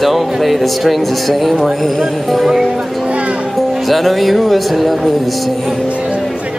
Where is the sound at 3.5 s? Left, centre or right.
Centre.